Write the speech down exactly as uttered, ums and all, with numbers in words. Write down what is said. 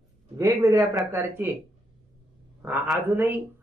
वेगवेगळ्या प्रकारचे अजूनही.